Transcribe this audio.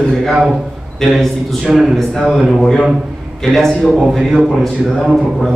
Delegado de la institución en el Estado de Nuevo León, que le ha sido conferido por el ciudadano procurador.